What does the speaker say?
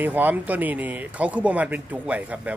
หอมตัวนี้นี่ เขาคือบ่มัดเป็นจุกไว้ครับ แบบ